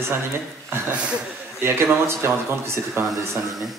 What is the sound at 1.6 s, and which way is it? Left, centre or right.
Speech, right.